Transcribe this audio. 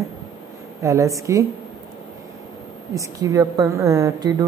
LS की। इसकी भी अपन टी।